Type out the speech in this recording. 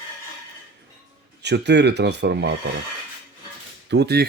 4 трансформатора. Тут їх.